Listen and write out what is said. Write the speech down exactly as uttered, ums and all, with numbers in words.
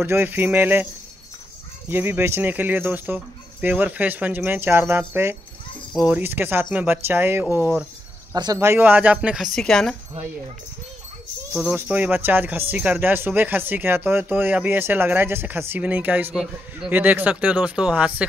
और जो ये फीमेल है ये भी बेचने के लिए दोस्तों, पेवर फेस पंच में चार दांत पे, और इसके साथ में बच्चा है। और अरशद भाई वो आज आपने खस्सी किया ना? हाँ ये। तो दोस्तों ये बच्चा आज खस्सी कर दिया है, सुबह खस्सी किया तो तो अभी ऐसे लग रहा है जैसे खस्सी भी नहीं किया इसको। ये देख सकते हो दोस्तों, हाथ से।